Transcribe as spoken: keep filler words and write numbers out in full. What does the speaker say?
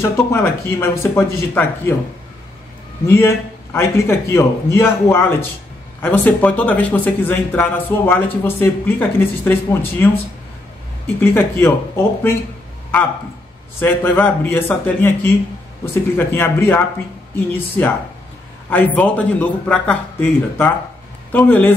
Já tô com ela aqui, mas você pode digitar aqui, ó, Near, aí clica aqui, ó, Near Wallet. Aí você pode, toda vez que você quiser entrar na sua wallet, você clica aqui nesses três pontinhos e clica aqui, ó, Open App, certo? Aí vai abrir essa telinha aqui, você clica aqui em abrir app, iniciar. Aí volta de novo para a carteira, tá? Então beleza.